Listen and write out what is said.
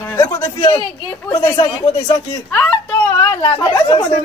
E kote fi a? Kote Zaki, kote Zaki? Ah, to la. Sa bezwen mande.